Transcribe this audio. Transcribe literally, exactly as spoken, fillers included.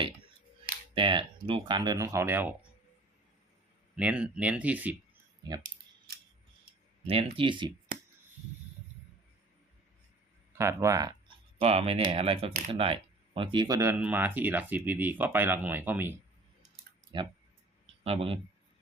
แต่ดูการเดินของเขาแล้ว เน้นเน้นที่สิบนะครับ เน้นที่สิบ คาดว่าก็ไม่แน่อะไรก็เกิดขึ้นได้ บางทีก็เดินมาที่หลักสิบดีๆก็ไปหลักหน่วยก็มี ครับ มาเบิ่ง